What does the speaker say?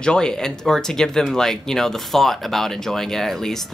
Enjoy it, and or to give them, like, you know, the thought about enjoying it at least.